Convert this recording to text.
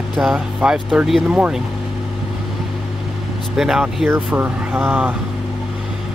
At 5:30 in the morning. It's been out here for